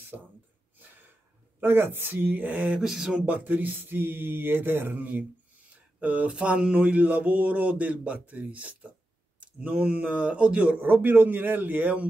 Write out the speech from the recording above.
Ragazzi, questi sono batteristi eterni, fanno il lavoro del batterista. Non, oddio, Robby Rondinelli è un